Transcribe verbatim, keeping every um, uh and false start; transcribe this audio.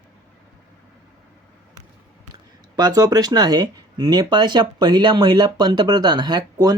पाचवा प्रश्न आहे, नेपाळच्या पहिल्या महिला पंतप्रधान ह्या कोण?